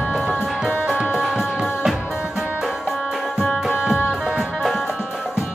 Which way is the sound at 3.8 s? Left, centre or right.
Right.